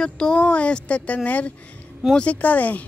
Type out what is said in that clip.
YouTube, tener música de